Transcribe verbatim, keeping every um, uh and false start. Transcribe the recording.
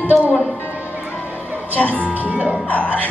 Un chasquido.